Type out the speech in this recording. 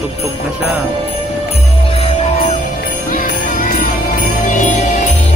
Tugtog na siya.